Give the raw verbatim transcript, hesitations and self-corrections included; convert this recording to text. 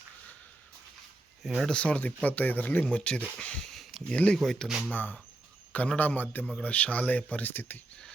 ಎರಡು ಸಾವಿರದ ಇಪ್ಪತ್ತೈದರಲ್ಲಿ ಮುಚ್ಚಿದೆ. ಎಲ್ಲಿಗೆ ಹೋಯಿತು ನಮ್ಮ ಕನ್ನಡ ಮಾಧ್ಯಮಗಳ ಶಾಲೆಯ ಪರಿಸ್ಥಿತಿ?